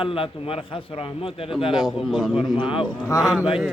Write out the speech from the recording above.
আল্লাহ, তোমার খাস রহমতের দ্বারা কবুল ফরমাও। এই।